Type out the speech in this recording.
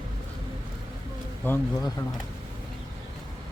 ભંગ વાસણા.